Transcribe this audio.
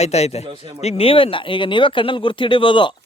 ಆಯ್ತಾಯ್ತೆ. ಈಗ ನೀವೇ ಕಣ್ಣಲ್ಲಿ ಗುರ್ತು ಹಿಡಿಬೋದು.